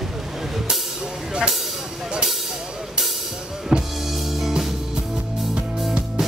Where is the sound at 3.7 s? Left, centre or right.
Centre.